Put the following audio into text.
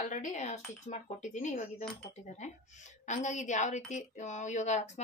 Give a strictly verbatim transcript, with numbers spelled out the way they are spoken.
Already stitch ಮಾಡಿ ಕೊಟ್ಟಿದ್ದೀನಿ, ಇವಾಗ ಇದೊಂದು ಕೊಟ್ಟಿದ್ದಾರೆ. ಹಂಗಾಗಿ ಇದು ಯಾವ ರೀತಿ ಇವಾಗ ಅಕಸ್ಮಾತ್.